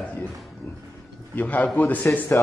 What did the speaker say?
You have good system.